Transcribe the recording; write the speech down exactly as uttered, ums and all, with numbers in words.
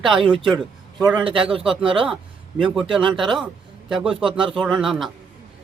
ఆయన వచ్చాడు, చూడండి తెగోసుకొస్తున్నారు, మేము కొట్టానంటారు, తెగోసుకొస్తున్నారు చూడండి అన్న.